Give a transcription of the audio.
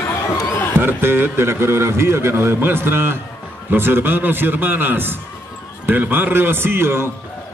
Parte de la coreografía que nos demuestra los hermanos y hermanas del Barrio Vacío.